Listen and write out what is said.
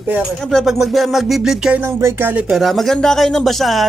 Siyempre, pag magbi-bleed kayo ng brake caliper, maganda kayo ng basahan.